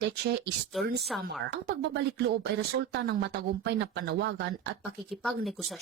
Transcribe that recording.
Arteche, Eastern Samar. Ang pagbabalik loob ay resulta ng matagumpay na panawagan at pakikipagnegosasyon.